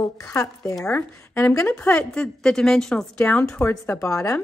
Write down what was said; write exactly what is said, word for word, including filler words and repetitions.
Cup there. And I'm gonna put the, the dimensionals down towards the bottom.